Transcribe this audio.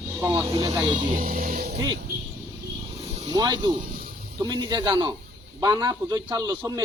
gongot dile jai oi diye. Thik? Moi du, tumi nije jano, bana 25 sallo somme.